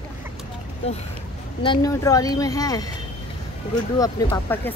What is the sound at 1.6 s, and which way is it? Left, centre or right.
Speech, centre.